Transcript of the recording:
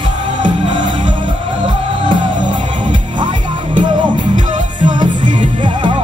I gotta go, 'cause I'm here now.